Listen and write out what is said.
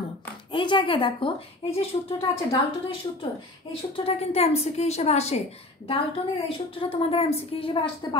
এই জায়গায় দেখো, এই যে সূত্রটা আছে ডাল্টনের সূত্র, এই সূত্রটা কিন্তু এমসিকিউ হিসেবে আসে। ডাল্টনের এই সূত্রটা তোমাদের এমসিকিউ হিসেবে আসতে পারে।